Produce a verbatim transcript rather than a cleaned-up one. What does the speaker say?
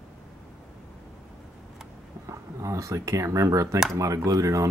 I honestly can't remember. I think I might have glued it on.